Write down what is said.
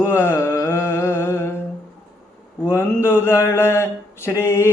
ಒಂದು ದಳ ಶ್ರೀ.